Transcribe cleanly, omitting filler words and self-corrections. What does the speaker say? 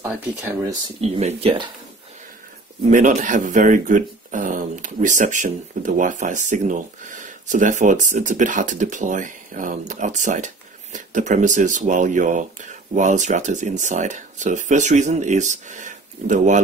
IP cameras you may get may not have very good reception with the Wi-Fi signal, so therefore it's a bit hard to deploy outside the premises while your wireless router is inside. So the first reason is the wireless.